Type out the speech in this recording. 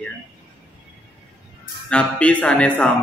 Napi sané.